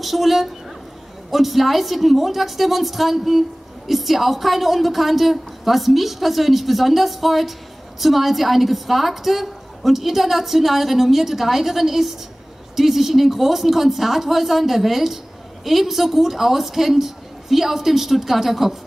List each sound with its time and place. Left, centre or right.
0.0 s a woman's voice: centre